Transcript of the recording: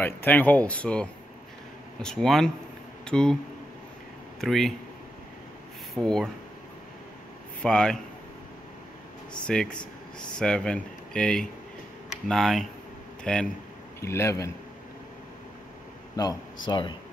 Right, 10 holes. So that's 1, 2, 3, 4, 5, 6, 7, 8, 9, 10, 11. No, sorry.